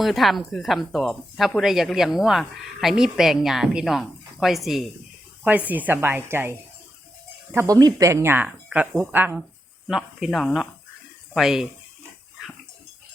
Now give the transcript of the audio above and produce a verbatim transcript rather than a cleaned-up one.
มือทำคือคำตอบ ถ้าผู้ใดอยากเลี้ยงงัวให้มีแปลงหญ้าพี่น้อง ค่อยสิค่อยสิสบายใจ ถ้าบ่มีแปลงหญ้าก็อุกอังเนาะพี่น้องเนาะ ค่อย